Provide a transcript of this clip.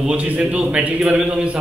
वो चीज़ें तो मेटल के बारे में तो हमें।